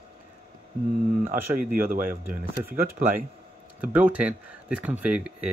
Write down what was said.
I'll show you the other way of doing it. So if you go to play, the built-in, this config